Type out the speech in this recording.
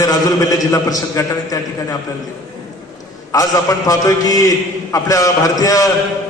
राजूर बेल्हे जिल्हा परिषद गटाने त्या ठिकाणी आपल्याला दिलं. आज आपण पाहतोय की आपल्या भारतीय